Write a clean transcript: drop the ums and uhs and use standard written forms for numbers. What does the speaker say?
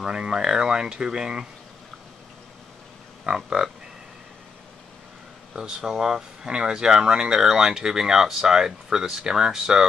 Running my airline tubing. Oh, but those fell off. Anyways, yeah, I'm running the airline tubing outside for the skimmer, so